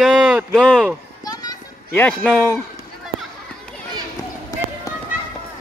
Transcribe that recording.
Lanjut, go. Yes, no.